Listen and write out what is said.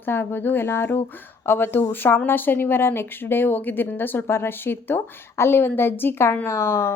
ಇರ್ಬೋದು ಎಲ್ಲರೂ. ಅವತ್ತು ಶ್ರಾವಣ ಶನಿವಾರ ನೆಕ್ಸ್ಟ್ ಡೇ ಹೋಗಿದ್ದರಿಂದ ಸ್ವಲ್ಪ ರಶ್ ಇತ್ತು. ಅಲ್ಲಿ ಒಂದು ಅಜ್ಜಿ ಕಾಣ.